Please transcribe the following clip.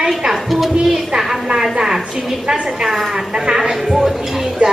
ให้กับผู้ที่จะอำลาจากชีวิตราชการนะคะ ผู้ที่จะ